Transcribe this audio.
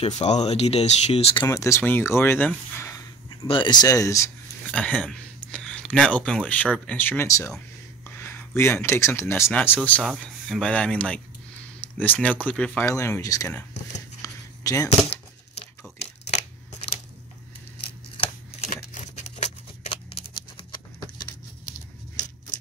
If all Adidas shoes come with this when you order them, but it says, ahem, do not open with sharp instruments, so we're gonna take something that's not so soft, and by that I mean like this nail clipper filer, and we're just gonna gently poke it.